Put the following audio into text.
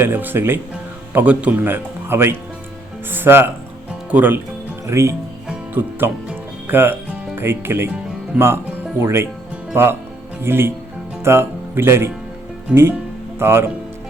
வரிசைகளை பகுத்துள்ளனர். அவை: ச குரல், ரி துத்தம், க கைக்கிளை, ம உழை, ப இலி, த விளரி, நி தாரம்.